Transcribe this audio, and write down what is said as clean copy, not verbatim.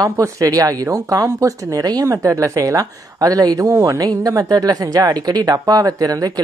Compost ready ஆகிரும். Compost நிறைய மெத்தடில் செய்யலாம். அதில் இதுவும் ஒன்று. இந்த மெத்தடில் செஞ்சால் அடிக்கடி டப்பாவை திறந்து.